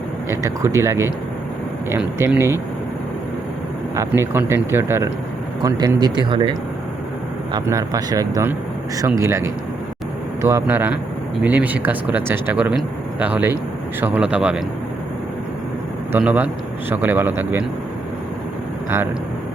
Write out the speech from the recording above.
একটা খুঁটি লাগে, তেমনি আপনি content creator content দিতে হলে আপনার পাশে একজন সঙ্গী লাগে। তো আপনারা মিলেমিশে কাজ করার চেষ্টা করবেন, তাহলেই সফলতা পাবেন। ধন্যবাদ, সকলে ভালো থাকবেন। আর।